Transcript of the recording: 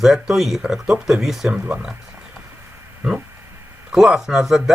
Z, то Y, тобто 8 12. Ну, класна задача.